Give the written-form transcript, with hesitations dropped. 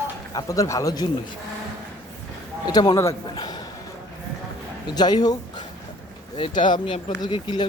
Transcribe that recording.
আপনাদের ভালোর জন্যই, এটা মনে রাখবেন। যাই হোক, এটা আমি আপনাদেরকে ক্লিয়ার।